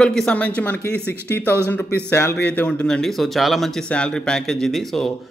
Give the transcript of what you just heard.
కి సంబంధించి మనకి 60,000 రూపీస్ శాలరీ అయితే ఉంటుందండి. సో చాలా మంచి శాలరీ ప్యాకేజ్ ఇది. సో